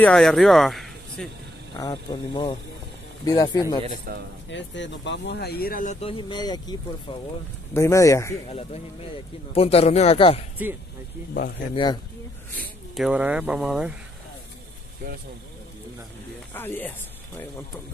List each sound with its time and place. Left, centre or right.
0.0 s speech: centre
1.8 s speech: centre
3.8 s a man's voice: right
4.5 s speech: left; by 8.4 s centre
8.5 s a man's voice: left
11.7 s a man's voice: centre
12.5 s speech: centre
16.5 s speech: centre